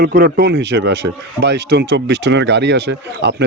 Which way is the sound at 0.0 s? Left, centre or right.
Right.